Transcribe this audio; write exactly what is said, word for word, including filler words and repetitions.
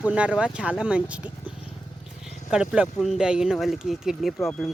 పునర్నవ చాలా మంచిది. కడుపులో పుండు అయిన వాళ్ళకి, కిడ్నీ ప్రాబ్లం.